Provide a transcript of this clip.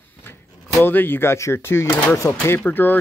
Close it, you got your two universal paper drawers.